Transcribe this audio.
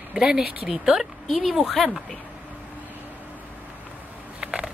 Gran escritor y dibujante.